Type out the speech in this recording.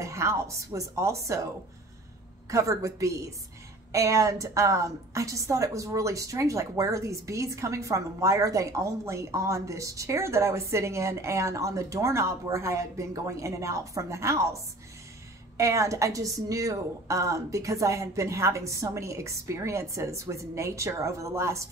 The house was also covered with bees. And I just thought it was really strange, like, where are these bees coming from and why are they only on this chair that I was sitting in and on the doorknob where I had been going in and out from the house? And I just knew, because I had been having so many experiences with nature over the last